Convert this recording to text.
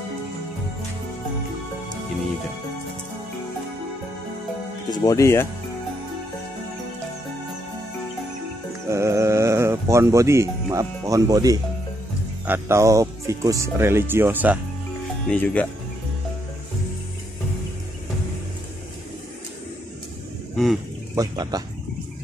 Ini juga. Ficus body ya. Pohon bodi, maaf, pohon bodi atau Ficus religiosa. Ini juga. Wah, patah.